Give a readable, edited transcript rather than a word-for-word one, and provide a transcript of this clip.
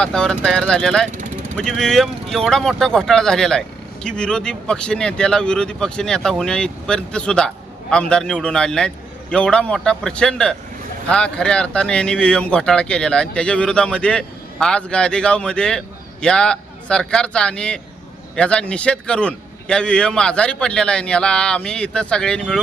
वातावरण तयार झालेलं आहे. म्हणजे VVM एवढा मोठा घोटाळा झालेला आहे की विरोधी पक्षनेत्याला विरोधी पक्षनेता होण्यापर्यंत सुद्धा आमदार निवडून आले नाहीत. एवढा मोठा प्रचंड हा खऱ्या अर्थाने यांनी VVM घोटाळा केलेला आहे आणि त्याच्या विरोधामध्ये आज गादेगावमध्ये या सरकारचा आणि याचा निषेध करून या VVM आजारी पडलेला आहे आणि याला आम्ही इथं सगळ्यांनी मिळून.